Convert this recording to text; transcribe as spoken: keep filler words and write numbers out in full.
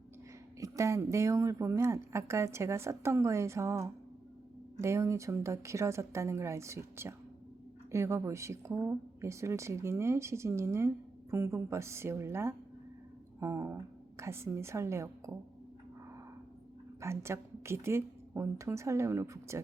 일단 내용을 보면 아까 제가 썼던 거에서 내용이 좀 더 길어졌다는 걸 알 수 있죠. 읽어보시고 예술을 즐기는 시진이는 붕붕버스에 올라 어, 가슴이 설레었고 반짝 끼듯 온통 설렘으로 북적.